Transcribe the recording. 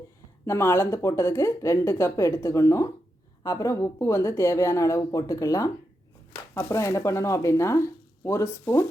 நம்ம அளந்து போட்டதுக்கு 2 கப் எடுத்துக்கணும். அப்புறம் உப்பு வந்து தேவையான அளவு போட்டுக்கலாம். அப்புறம் என்ன பண்ணணும் அப்படின்னா ஒரு ஸ்பூன்.